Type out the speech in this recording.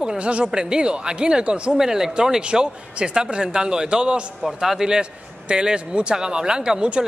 Que nos ha sorprendido. Aquí en el Consumer Electronics Show se está presentando de todos, portátiles, teles, mucha gama blanca, mucho.